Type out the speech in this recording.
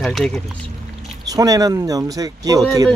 잘 되게 됐어요. 손에는 염색이 어떻게 돼요?